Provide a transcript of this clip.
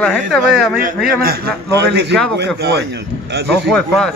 La gente vea, mira lo delicado que fue. No fue fácil.